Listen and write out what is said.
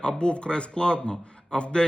Або вкрай складно, а в